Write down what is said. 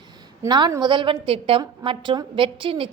நான் முதல்வன் திட்டம் மற்றும் வெற்றி.